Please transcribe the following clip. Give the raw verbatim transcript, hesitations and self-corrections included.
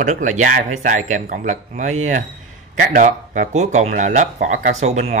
Rất là dai, phải xài kèm cộng lực mới cắt được. Và cuối cùng là lớp vỏ cao su bên ngoài.